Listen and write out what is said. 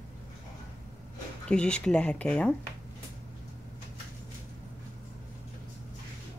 كيجي شكلها هكايا.